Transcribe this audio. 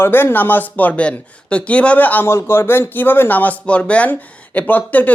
করবেন, নামাজ পড়বেন। তো কিভাবে আমল করবেন, কিভাবে নামাজ পড়বেন, এ প্রত্যেকটা।